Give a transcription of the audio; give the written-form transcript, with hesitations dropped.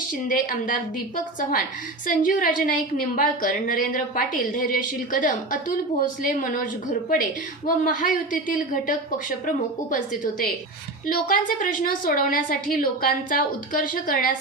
शिंदे, आमदार दीपक चव्हाण, संजीव राजनाईक निंबाळकर, नरेंद्र पाटील, धैर्यशील कदम, अतुल भोसले, मनोज घोरपडे व महायुतीतील घटक पक्षप्रमुख उपस्थित होते. लोकांचे प्रश्न सोडवण्यासाठी, लोकांचा उत्कर्ष करण्यासाठी.